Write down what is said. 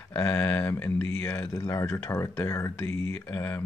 In the larger turret there, the